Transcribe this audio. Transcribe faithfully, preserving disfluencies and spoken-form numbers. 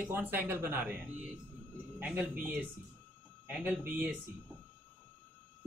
कौन सा एंगल बना रहे हैं? Angle B A C, angle B A C.